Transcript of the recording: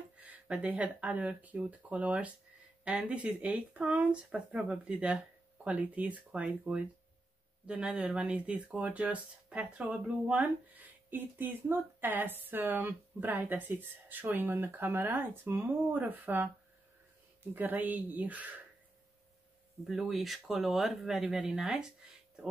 But they had other cute colors. And this is £8, but probably the quality is quite good. The another one is this gorgeous petrol blue one. It is not as bright as it's showing on the camera. It's more of a grayish bluish color, very, very nice. It